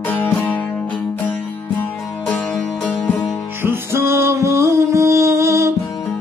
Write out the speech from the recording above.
Şu salonun.